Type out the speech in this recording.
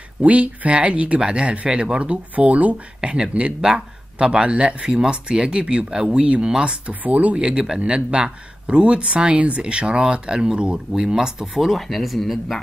We فاعل يجي بعدها الفعل برضو، follow إحنا بنتبع، طبعا لا، في must يجب، يبقى we must follow يجب أن نتبع road signs إشارات المرور. We must follow إحنا لازم نتبع.